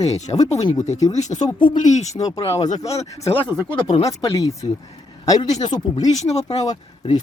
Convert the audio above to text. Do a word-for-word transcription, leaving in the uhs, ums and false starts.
Речі. А ви повинні бути як юридична особа публічного права, согласно закону про Нацполіцію. А юридична особа публічного права.